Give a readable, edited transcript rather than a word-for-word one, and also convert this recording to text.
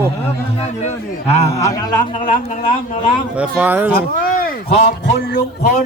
เอานางรำ นางรำ นางรำ นางรำ สายไฟนะลุง ขอบคุณลุงพล